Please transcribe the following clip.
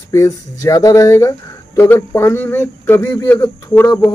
Space ज़्यादा रहेगा। तो अगर पानी में कभी भी अगर थोड़ा बहुत।